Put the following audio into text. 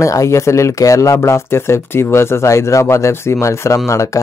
ISLൽ Kerala Blasters FC versus Hyderabad FC മത്സരം നടക്കാൻ.